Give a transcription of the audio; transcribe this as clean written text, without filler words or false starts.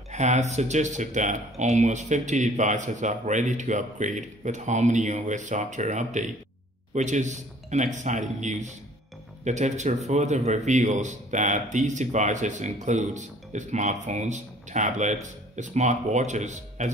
has suggested that almost 50 devices are ready to upgrade with HarmonyOS software update, which is an exciting news. The tipster further reveals that these devices include smartphones, tablets, smartwatches, as